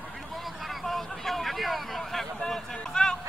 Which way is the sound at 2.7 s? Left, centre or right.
Centre.